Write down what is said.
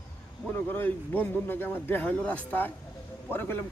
মনে করো এই বন্ধুর নাকি আমার দেখা হইলো রাস্তায়, পরে কইলাম।